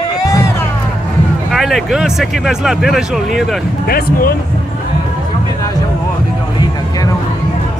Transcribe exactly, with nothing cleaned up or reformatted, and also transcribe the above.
A elegância aqui nas ladeiras de Olinda, décimo ano. Em homenagem ao Lorde de Olinda, que era um